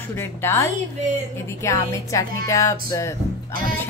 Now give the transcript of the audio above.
সুরের ডাল, এদিকে আমের চাটনিটা আমাদের।